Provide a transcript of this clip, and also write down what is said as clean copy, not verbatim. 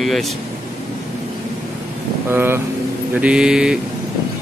Guys, jadi.